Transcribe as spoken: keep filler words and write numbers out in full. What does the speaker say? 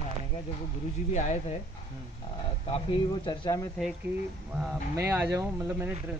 आने का जब वो गुरुजी भी आए थे, काफ़ी वो चर्चा में थे कि आ, मैं आ जाऊं, मतलब मैंने।